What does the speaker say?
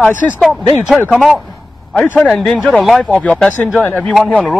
I say stop, then you try to come out. Are you trying to endanger the life of your passenger and everyone here on the road?